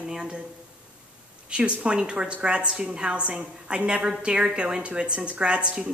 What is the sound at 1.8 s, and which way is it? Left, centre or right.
A woman's voice, right.